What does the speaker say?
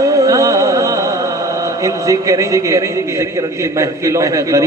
इन जिक्र की महफिलों में।